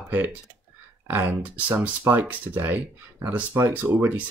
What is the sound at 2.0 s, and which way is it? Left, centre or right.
Speech, right.